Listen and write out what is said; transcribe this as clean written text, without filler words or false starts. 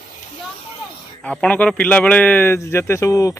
ଆପଣଙ୍କର ପିଲାବେଳେ ଯେତେ ସବୁ।